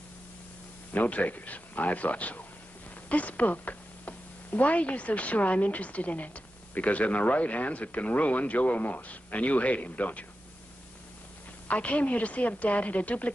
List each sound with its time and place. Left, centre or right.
0.9 s speech: left
11.6 s a woman's voice: left